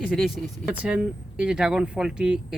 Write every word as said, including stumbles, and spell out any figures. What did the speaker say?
হচ্ছেন এই যে ড্রাগন ফলটি।